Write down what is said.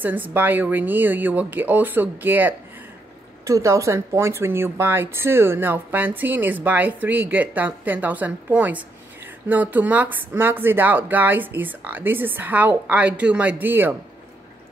BioRenew, you will also get 2,000 points when you buy two. Now Pantene is buy three, get 10,000 points. Now to max it out, guys, is this is how I do my deal.